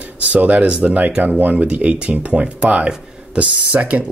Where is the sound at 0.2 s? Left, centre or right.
Right.